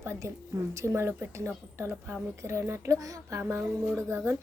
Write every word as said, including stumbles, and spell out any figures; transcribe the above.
పద్యం. చీమలు పెట్టిన పుట్టలో పాము కిరనట్లు పాము మూడు గగన్.